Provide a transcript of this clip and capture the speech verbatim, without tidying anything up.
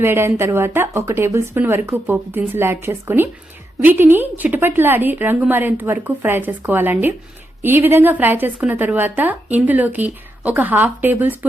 వేడైన తర్వాత ఒక టేబుల్ స్పూన్ వరకు పోపు దినుసులు యాడ్ చేసుకుని వీటిని చిటపట్లాడి రంగు మారేంత వరకు ఫ్రై చేసుకోవాలండి. ఈ విధంగా ఫ్రై చేసుకున్న తర్వాత ఇందులోకి ఒక half table spoon.